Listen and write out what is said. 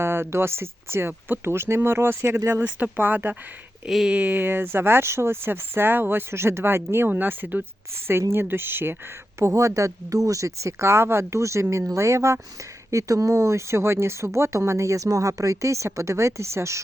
Досить потужний мороз, як для листопада. І завершилося все, ось уже 2 дні у нас ідуть сильні дощі. Погода дуже цікава, дуже мінлива. І тому сьогодні субота, у мене є змога пройтися, подивитися,